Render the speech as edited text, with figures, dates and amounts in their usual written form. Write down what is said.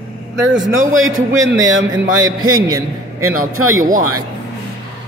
There's no way to win them, in my opinion, and I'll tell you why.